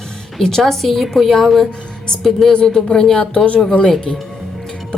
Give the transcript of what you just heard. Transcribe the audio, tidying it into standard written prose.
І час її появи з-під низу до вбрання теж великий.